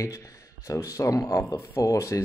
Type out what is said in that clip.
So sum of the forces.